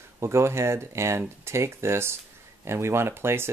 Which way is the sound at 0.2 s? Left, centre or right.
Right.